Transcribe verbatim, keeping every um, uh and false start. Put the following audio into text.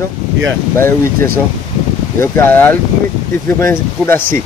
Yeah. By reach so. You can help me if you could see.